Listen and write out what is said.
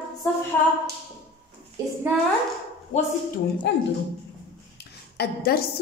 صفحة 62. انظروا الدرس.